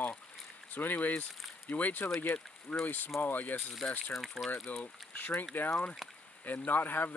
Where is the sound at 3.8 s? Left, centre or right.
Centre.